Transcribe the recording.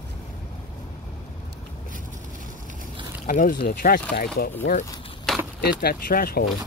I know this is a trash bag, but where is that trash hole?